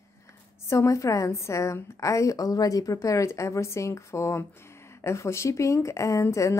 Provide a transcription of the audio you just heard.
So my friends, I already prepared everything for shipping, and